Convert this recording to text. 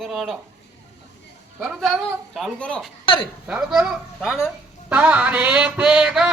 કરો હડો. કરું ચાલુ? ચાલુ કરો. ચાલુ કરું. તાણ. તારે તે.